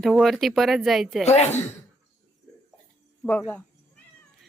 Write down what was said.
तर वरती परत जायचंय बघा.